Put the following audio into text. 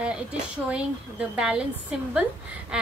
It is showing the balance symbol.